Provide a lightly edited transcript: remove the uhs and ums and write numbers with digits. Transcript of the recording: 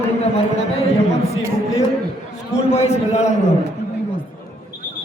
மறுகணமே MMC Mugliyur, school boys Vellalankulam.